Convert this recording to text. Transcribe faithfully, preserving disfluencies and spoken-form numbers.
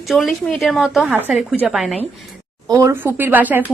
চল্লিশ মিনিটের মতো হাফসারে খুঁজে পায় নাই। ওর ফুপির বাসায়।